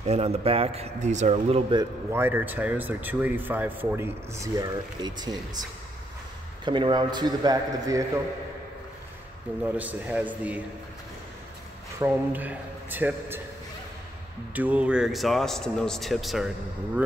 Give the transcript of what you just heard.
And on the back, these are a little bit wider tires. They're 285/40 ZR18s. Coming around to the back of the vehicle, you'll notice it has the chromed tipped dual rear exhaust, and those tips are in